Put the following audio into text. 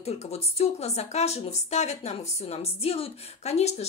Только вот стекла закажем и вставят нам, и все нам сделают. Конечно.